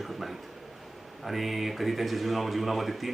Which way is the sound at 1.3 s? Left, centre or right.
Centre.